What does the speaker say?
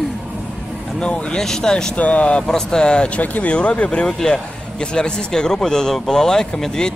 Ну, я считаю, что просто чуваки в Европе привыкли, если российская группа, то это балалайка, медведь.